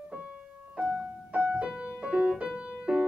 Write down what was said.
(no speech)